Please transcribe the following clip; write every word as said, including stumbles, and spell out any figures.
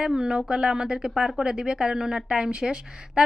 নৌকালা আমাদেরকে পার করে দিবে, কারণ ওনার টাইম শেষ। তার।